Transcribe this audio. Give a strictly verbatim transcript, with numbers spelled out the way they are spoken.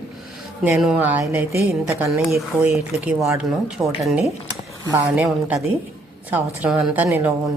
నేను ఆయిల్ అయితే ఇంతకన్నా ఎక్కువ ఏట్లకి వాడను. చూడండి, బాగానే ఉంటుంది, సంవత్సరం అంతా నిల్వ.